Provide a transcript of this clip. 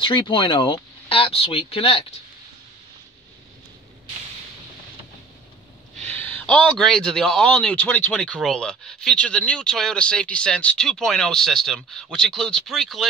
3.0 App Suite Connect. All grades of the all-new 2020 Corolla feature the new Toyota Safety Sense 2.0 system, which includes pre-collision